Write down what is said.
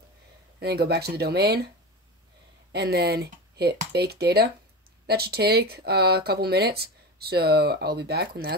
And then go back to the domain, and then hit bake data. That should take a couple minutes, so I'll be back when that's